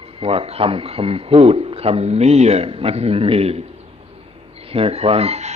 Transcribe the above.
ว่าคำพูดคำนี้มันมี ความ